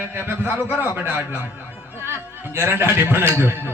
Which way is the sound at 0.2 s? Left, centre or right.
Right.